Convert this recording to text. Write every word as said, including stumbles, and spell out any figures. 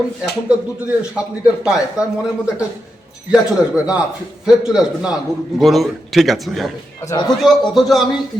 এখনকার দুধ যদি সাত লিটার পায়, তার মনের মধ্যে একটা ইয়া চলে আসবে, না ফের চলে আসবে, না গরু দুধ হবে। গরু ঠিক আছে। দুধ হবে। অথচ অথচ আমি।